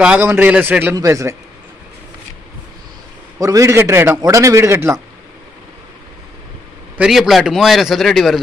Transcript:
Raghavan real எஸ்டேட்லேருந்து பேசுகிறேன். ஒரு வீடு கட்டுற இடம், உடனே வீடு கட்டலாம். பெரிய பிளாட்டு, 3000 சதுரடி வருது.